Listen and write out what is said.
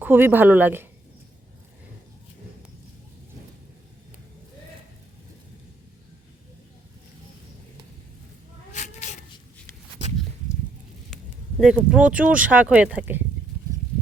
খুবই ভালো লাগে। দেখো প্রচুর শাক হয়ে থাকে।